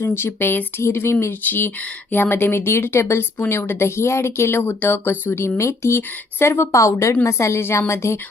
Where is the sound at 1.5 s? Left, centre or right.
Left.